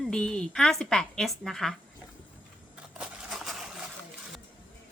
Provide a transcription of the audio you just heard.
D58S นะคะ